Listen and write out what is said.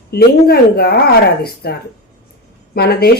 లింగంగా ఆరాధిస్తారు. మన దేశ.